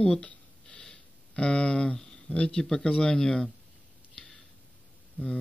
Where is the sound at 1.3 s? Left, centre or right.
Left.